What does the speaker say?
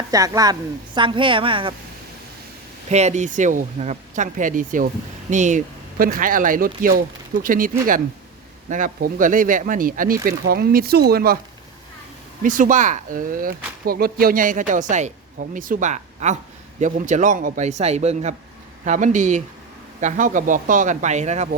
จากร้านสร้างแพร่มาครับ แพรดีเซลนะครับ ช่างแพรดีเซล นี่เพิ่นขายอะไรรถเกี่ยวทุกชนิดคือกันนะครับ ผมก็เลยแวะมานี่ อันนี้เป็นของมิตซูเป็นบ่ มิตซูบะเออพวกรถเกี่ยวใหญ่เขาเจ้าใส่ของมิตซูบะเอาเดี๋ยวผมจะลองเอาไปใส่เบิ้งครับถ้ามันดีก็เฮากับบอกต่อกันไปนะครับผม